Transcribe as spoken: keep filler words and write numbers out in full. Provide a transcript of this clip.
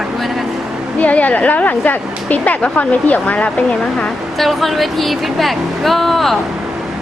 ากด้วยนะคะ เดี๋ยวเดี๋ยวแล้วหลังจาก feedback ละครเวทีออกมาแล้วเป็นไงบ้างคะ จากละครเวที feedback ก็